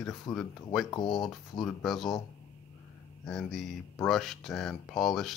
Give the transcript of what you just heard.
The fluted white gold fluted bezel and the brushed and polished.